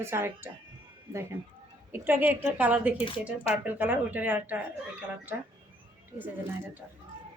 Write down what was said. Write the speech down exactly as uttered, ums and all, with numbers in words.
হচ্ছে আরেকটা দেখেন, একটু আগে একটা কালার দেখিয়েছি, এটা পার্পেল কালার, ওইটারই আরেকটা এই কালারটা, ঠিক আছে? যে নাইরাটা।